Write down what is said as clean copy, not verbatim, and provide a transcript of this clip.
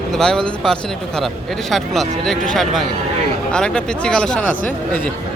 কিন্তু ভাই বলতেছে পার্সেন্ট একটু খারাপ। এটা 60 প্লাস, এটা একটু 60 ভাঙে। আর একটা পিচ্ছি কালেকশন আছে, এই যে।